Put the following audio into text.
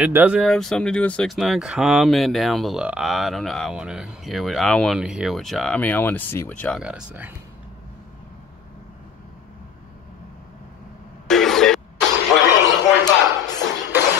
Does it have something to do with 6ix9ine? Comment down below. I don't know. I want to hear what y'all. I mean, I want to see what y'all gotta say. 45.